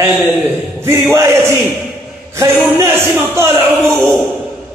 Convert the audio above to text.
عمله. وفي رواية: خير الناس من طال عمره.